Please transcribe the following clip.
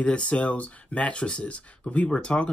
That sells mattresses, but people are talking.